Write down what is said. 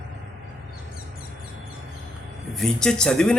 విద్య చదివిన.